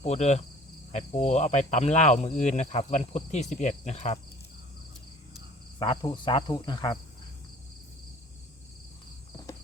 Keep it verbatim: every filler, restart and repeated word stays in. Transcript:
ปูเด้อให้ปูเอาไปตำเล่าวมืออื่นนะครับ วันพุธที่ สิบเอ็ด นะครับ สาธุสาธุนะครับ